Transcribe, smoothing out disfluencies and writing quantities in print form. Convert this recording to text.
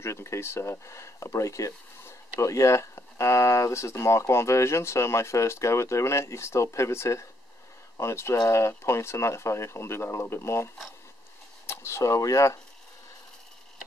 In case I break it. But yeah, this is the Mark 1 version, so my first go at doing it. You can still pivot it on its point and that if I undo that a little bit more. So yeah.